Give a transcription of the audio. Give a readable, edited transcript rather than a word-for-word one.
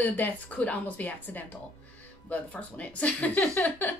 The deaths could almost be accidental, but the first one is. Yes.